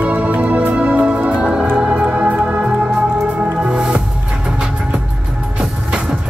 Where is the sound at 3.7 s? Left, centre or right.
Centre.